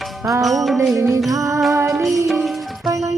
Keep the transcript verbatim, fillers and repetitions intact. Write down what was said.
पाऊले निघाली.